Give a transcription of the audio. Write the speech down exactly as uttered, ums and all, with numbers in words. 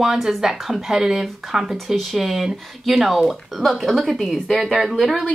Wands is that competitive competition. You know, look, look at these. They're, they're literally